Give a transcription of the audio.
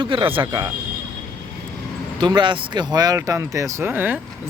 যুগের রাজাকার। তোমরা আজকে হয়াল টানতে আছো, হ্যাঁ?